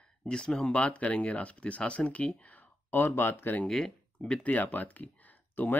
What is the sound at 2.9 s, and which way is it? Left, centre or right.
Speech, left.